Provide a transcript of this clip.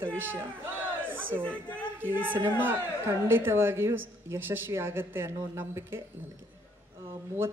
ವಿಷಯ. ಸೊ ಈ ಸಿನಿಮಾ ಖಂಡಿತವಾಗಿಯೂ ಯಶಸ್ವಿ ಆಗತ್ತೆ ಅನ್ನೋ ನಂಬಿಕೆ ನನಗೆ. 30.